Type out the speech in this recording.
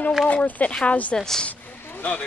Walworth that has this.